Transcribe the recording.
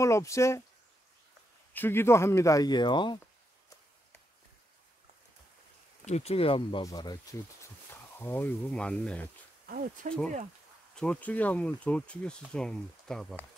없애 주기도 합니다. 이게요. 이쪽에 한번 봐봐라. 이쪽도 좋다. 이거 맞네. 아우, 천지야. 저쪽에 한번, 저쪽에서 좀 따봐라.